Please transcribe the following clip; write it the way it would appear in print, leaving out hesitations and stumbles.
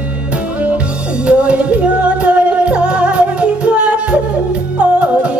18 딸기 같은 어린.